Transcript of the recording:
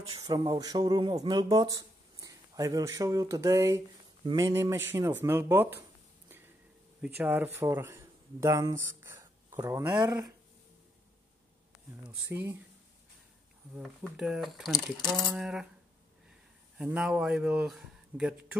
From our showroom of Milkbots. I will show you today mini machine of Milkbot, which are for Dansk Kroner. You will see. I will put there 20 kroner, and now I will get two.